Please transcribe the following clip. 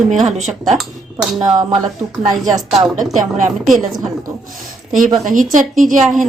तुम्ही घालू शकता, पण मला तूप नाही जास्त आवडत, त्यामुळे आम्ही तेलच घालतो. तर ही बघा, ही चटणी जी आहे.